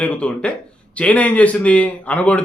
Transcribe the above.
చెలరేగుతూ ఉంటే చైనా ఏం చేసింది? అనగోడు.